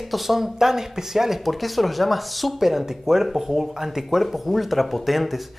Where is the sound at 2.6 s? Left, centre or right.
Centre.